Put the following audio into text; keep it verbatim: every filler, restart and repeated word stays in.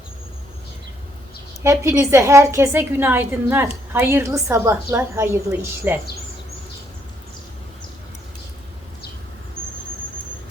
Hepinize, herkese günaydınlar. Hayırlı sabahlar, hayırlı işler.